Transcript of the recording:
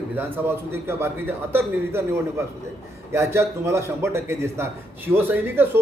विधानसभा असू दे किंवा बाकीच्या इतर निवडणुका असू दे, याच्यात तुम्हाला 100% दिसणार शिवसैनिकच.